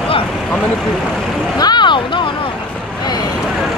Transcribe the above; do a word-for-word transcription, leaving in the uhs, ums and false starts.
How many people? No, no, no. Hey.